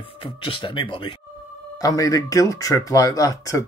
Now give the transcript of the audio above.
For just anybody. I mean, a guilt trip like that to